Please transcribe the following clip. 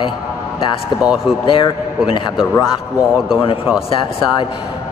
Basketball hoop there. We're gonna have the rock wall going across that side.